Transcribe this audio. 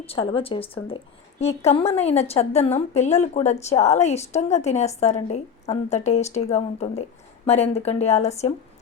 చలవ చేస్తుంది. ఈ కమ్మనైన చద్దన్నం పిల్లలు కూడా చాలా ఇష్టంగా తినేస్తారండి, అంత టేస్టీగా ఉంటుంది. మరెందుకండి ఆలస్యం?